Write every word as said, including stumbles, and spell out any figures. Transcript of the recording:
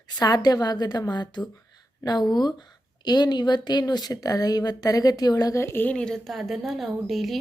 ಸಾಧ್ಯವಾಗದ ಮಾತು. ನಾವು ಏನು ಇವತ್ತೇನು ಇವತ್ತು ತರಗತಿ ಒಳಗೆ ಏನಿರುತ್ತೆ ಅದನ್ನು ನಾವು ಡೈಲಿ.